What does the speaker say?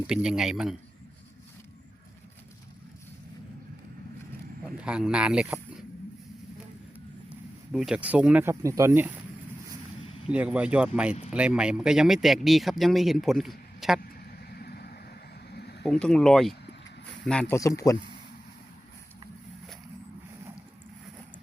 เป็นยังไงมั่ง ค่อนข้างนานเลยครับ ดูจากทรงนะครับ ในตอนนี้ เรียกว่ายอดใหม่อะไรใหม่ มันก็ยังไม่แตกดีครับ ยังไม่เห็นผลชัด คงต้องรออีก นานพอสมควร